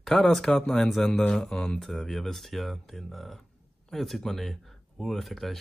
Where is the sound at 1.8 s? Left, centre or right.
Centre.